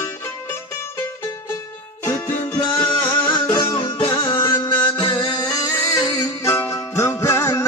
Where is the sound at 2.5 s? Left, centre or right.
Left.